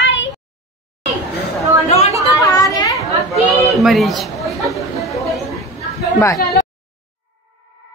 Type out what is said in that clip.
रोनी तो बाहर है। मरीज। बाय।